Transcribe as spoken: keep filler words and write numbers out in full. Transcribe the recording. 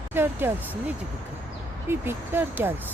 Bebekler gelsin, hadi bakalım. Bebekler gelsin.